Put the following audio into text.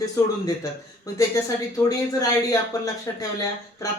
ते सोडून देतात. मग त्याच्यासाठी थोडी जर आयडिया आपण लक्षात ठेवल्या तर.